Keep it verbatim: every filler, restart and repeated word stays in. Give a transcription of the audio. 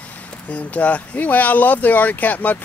And uh, anyway, I love the Arctic Cat Mud.